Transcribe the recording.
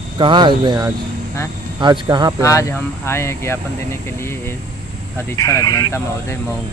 कहाँ आए हुए हैं आज? हैं? आज कहाँ पे? आज हम आए हैं ज्ञापन देने के लिए अधीक्षण अभियंता महोदय मऊ।